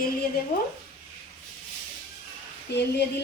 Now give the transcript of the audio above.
তেল দিয়ে দেবো। তেল দিয়ে দিলাম।